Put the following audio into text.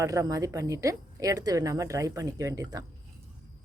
படுற மாதிரி பண்ணிவிட்டு எடுத்து நம்ம ட்ரை பண்ணிக்க வேண்டியது தான்.